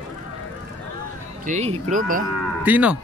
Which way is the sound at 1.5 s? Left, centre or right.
Centre.